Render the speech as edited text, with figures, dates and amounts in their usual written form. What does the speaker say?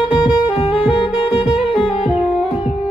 (no speech)